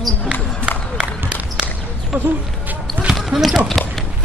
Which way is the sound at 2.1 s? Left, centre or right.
Right.